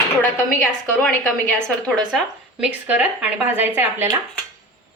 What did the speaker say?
थोडा कमी गॅस करू आणि कमी गॅसवर थोडंसं मिक्स करत आणि भाजायचं आहे आपल्याला.